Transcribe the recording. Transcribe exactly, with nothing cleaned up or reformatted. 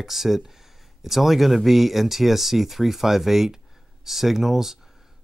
Exit. It's only gonna be N T S C three five eight signals.